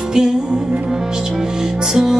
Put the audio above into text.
Pieśń, co